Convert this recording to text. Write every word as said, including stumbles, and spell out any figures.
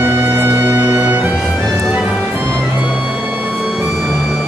(no speech)